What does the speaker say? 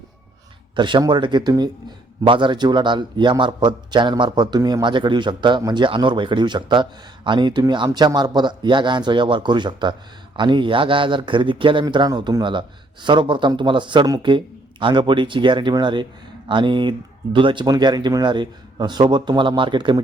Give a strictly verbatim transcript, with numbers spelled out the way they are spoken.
तर शंभर टक्के तुम्ही बाजाराची उलाढाल यामार्फत, चॅनलमार्फत तुम्ही माझ्याकडे येऊ शकता, म्हणजे अनोरभाईकडे येऊ शकता आणि तुम्ही आमच्यामार्फत या गायांचा व्यवहार करू शकता. आणि या गाया जर खरेदी केल्या मित्रांनो, तुम्हाला सर्वप्रथम तुम्हाला सडमुखे अंगपडीची गॅरंटी मिळणार आहे आणि दुधाची पण गॅरंटी मिळणार आहे. सोबत तुम्हाला मार्केट कमिटी.